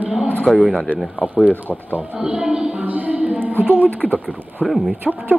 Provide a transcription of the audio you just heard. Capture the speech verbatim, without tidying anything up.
二日酔いなんでね、アクエリアス買ってたんですけど、ふと見つけたけど、これめちゃくちゃ。